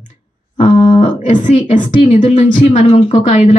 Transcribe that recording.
SC ST నిధుల నుంచి మనం ఇంకొక 5